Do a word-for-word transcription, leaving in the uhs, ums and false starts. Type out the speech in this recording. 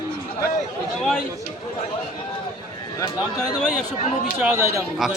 এটা ভাই দাম চাইলে তো ভাই একশো পনেরো বিশ টাকা যায় দাম। আচ্ছা।